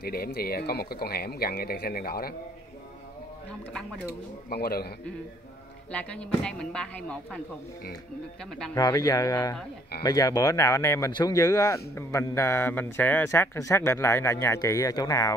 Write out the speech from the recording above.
Địa điểm thì có một cái con hẻm gần đèn xanh đèn đỏ đó. Không, cái băng qua đường luôn. Băng qua đường hả? Ừ. Là coi như bên đây mình 321 Phan Phùng. Ừ. Cái mình băng rồi bây giờ bữa nào anh em mình xuống dưới á, mình sẽ xác định lại là nhà chị ở chỗ nào.